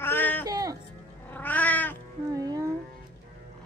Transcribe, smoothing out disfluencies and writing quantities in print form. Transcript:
ちゃん。うんよ。